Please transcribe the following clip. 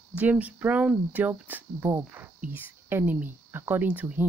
James Brown dubbed Bob his enemy, according to him.